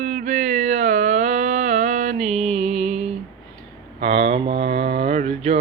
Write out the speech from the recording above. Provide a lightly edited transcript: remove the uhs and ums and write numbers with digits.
আনি আমার।